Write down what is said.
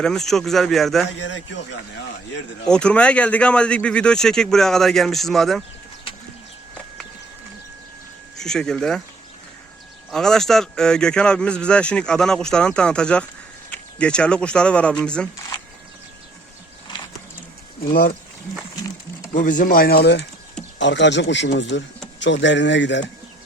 Yerimiz çok güzel bir yerde. Gerek yok yani ha. Yerdir ha. Oturmaya geldik ama dedik bir video çekek, buraya kadar gelmişiz madem. Şu şekilde. Arkadaşlar, Gökhan abimiz bize şimdi Adana kuşlarını tanıtacak. Geçerli kuşları var abimizin. Bunlar bu bizim aynalı arkacı kuşumuzdur. Çok derine gider.